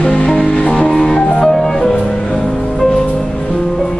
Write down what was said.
(no speech)